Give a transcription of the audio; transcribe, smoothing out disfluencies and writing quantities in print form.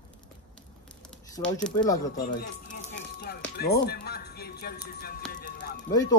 Și să-l aducem pe el la grătar aici. Nu? Blestemat fie cel ce se încrede în oameni. Merită.